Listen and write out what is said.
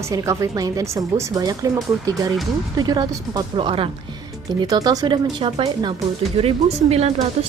Pasien COVID-19 sembuh sebanyak 53.740 orang. Kini total sudah mencapai 67.900.